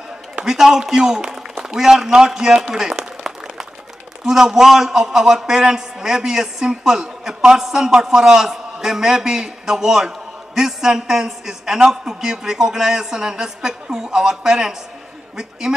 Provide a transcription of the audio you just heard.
Without you, we are not here today. To the world of our parents may be a simple a person, but for us, they may be the world. This sentence is enough to give recognition and respect to our parents with immense.